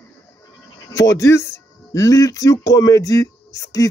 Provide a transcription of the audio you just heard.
For this little comedy skit.